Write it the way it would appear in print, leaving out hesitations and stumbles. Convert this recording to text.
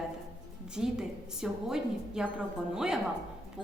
Діти, сьогодні я пропоную вам.